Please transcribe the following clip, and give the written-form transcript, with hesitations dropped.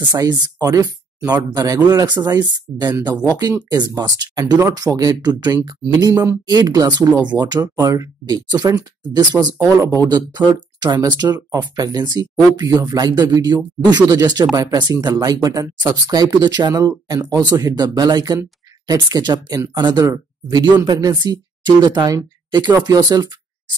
Exercise, or if not the regular exercise, then the walking is must. And do not forget to drink minimum 8 glassful of water per day. So friends, this was all about the third trimester of pregnancy. Hope you have liked the video. Do show the gesture by pressing the like button, subscribe to the channel, and also hit the bell icon. Let's catch up in another video on pregnancy. Till the time, take care of yourself.